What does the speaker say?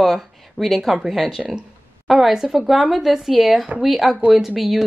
For reading comprehension. All right, so for grammar this year, we are going to be